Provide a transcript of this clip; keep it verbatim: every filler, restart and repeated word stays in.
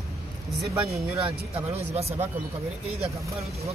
Nzize banyonnyola nti abalonzi basaba akalulu kabeere either ka ballot oba.